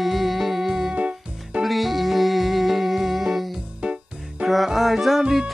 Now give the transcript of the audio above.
Bli. Kra ai zan di.